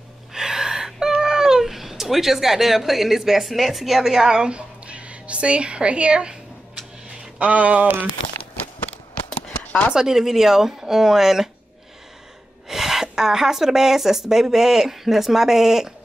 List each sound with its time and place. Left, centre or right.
0.3 s gasp: centre
1.2 s speech: centre; by 7.9 s right
9.3 s a sound: left
9.9 s a woman's voice: centre
12.6 s a woman's voice: centre